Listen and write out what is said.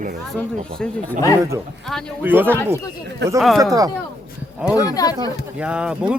샌드위치, 샌드위치. 이거죠. 아니, 여성부. 여성부 세타. 어우, 야, 먹을.